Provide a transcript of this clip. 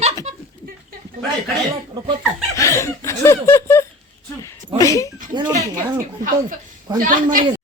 ಕಡಿ ಕಡಿ. ಏನು ಕೊಂಚ ಮಾಡಿ.